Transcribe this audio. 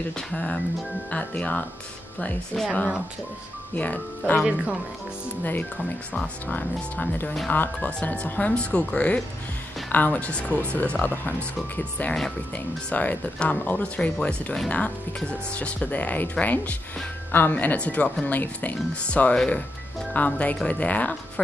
Did a term at the art place as well. Melchers. Yeah. But we did comics. They did comics last time. This time they're doing an art course, and it's a homeschool group, which is cool. So there's other homeschool kids there and everything. So the older three boys are doing that because it's just for their age range, and it's a drop and leave thing. So they go there for